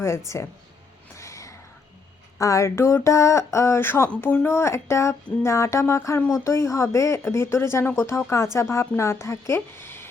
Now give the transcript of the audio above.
হয়েছে। আর ডোটা সম্পূর্ণ একটা আটা মাখার মতোই হবে, ভেতরে যেন কোথাও কাঁচা ভাব না থাকে।